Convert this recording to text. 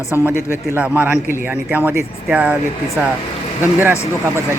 संबंधित व्यक्तीला मारहाण केली आणि त्यामध्ये त्या व्यक्तीचा गंभीर अशी दुखापत झाली.